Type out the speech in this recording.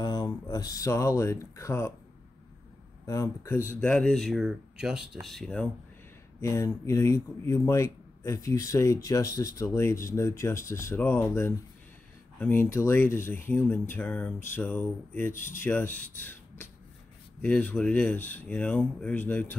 A solid cup, because that is your justice, you know. And, you know, you might, if you say justice delayed is no justice at all, then, I mean, delayed is a human term, so it's just, it is what it is, you know. There's no